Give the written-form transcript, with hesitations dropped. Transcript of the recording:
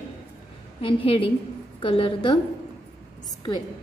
And heading, color the square.